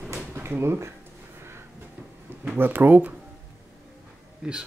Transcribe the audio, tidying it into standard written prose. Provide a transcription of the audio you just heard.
Take a look. The web probe is